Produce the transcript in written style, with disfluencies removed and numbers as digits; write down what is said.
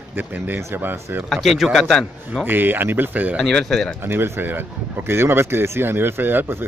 Dependencia van a ser Aquí en Yucatán, ¿no? A nivel federal. A nivel federal. A nivel federal. Porque de una vez que decían a nivel federal, pues.